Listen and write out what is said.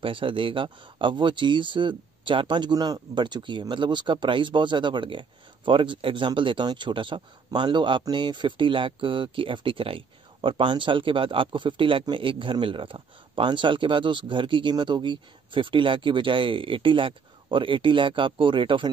पैसा देगा, अब वो चीज़ 4-5 गुना बढ़ चुकी है, मतलब उसका प्राइस बहुत ज़्यादा बढ़ गया है। फॉर एग्जांपल देता हूँ एक छोटा सा, मान लो आपने 50 लाख की एफडी कराई और 5 साल के बाद आपको 50 लाख में एक घर मिल रहा था। 5 साल के बाद उस घर की कीमत होगी 50 लाख की बजाय 80 लाख, और 80 लाख आपको रेट ऑफ।